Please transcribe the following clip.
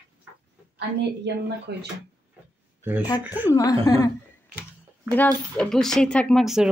Anne yanına koyacağım. Hele şükür. Taktın mı? Biraz bu şeyi takmak zor.